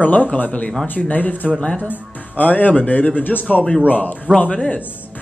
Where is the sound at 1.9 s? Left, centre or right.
Left.